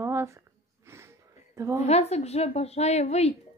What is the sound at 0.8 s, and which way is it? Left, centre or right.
Sniff, centre.